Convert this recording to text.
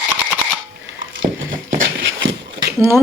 Ну,